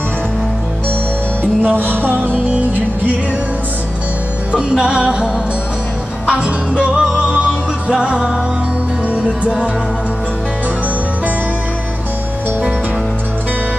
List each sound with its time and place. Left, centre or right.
1.6 s music: right
4.5 s music: centre
6.3 s music: right